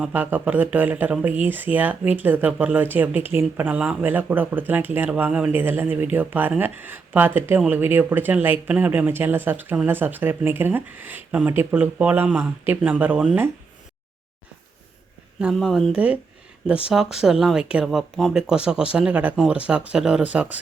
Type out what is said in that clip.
பார்க்க போகிறது டாய்லெட்டை ரொம்ப ஈஸியாக வீட்டில் இருக்கிற பொருளை வச்சு எப்படி க்ளீன் பண்ணலாம், விலை கூட கொடுத்துலாம் க்ளீனர் வாங்க வேண்டியதில்லை. இந்த வீடியோ பாருங்கள். பார்த்துட்டு உங்களுக்கு வீடியோ பிடிச்சா லைக் பண்ணுங்கள். அப்படி நம்ம சேனலை சப்ஸ்கிரைப் பண்ணால் சப்ஸ்கிரைப் பண்ணிக்கிறேங்க. நம்ம டிப்புளுக்கு போகலாமா? டிப் நம்பர் 1, நம்ம வந்து இந்த சாக்ஸ் எல்லாம் வைப்போம். அப்படியே கொச கொசன்னு கிடக்கும், ஒரு சாக்ஸோட ஒரு சாக்ஸ்.